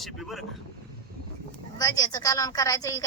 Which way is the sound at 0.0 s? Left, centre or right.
Centre.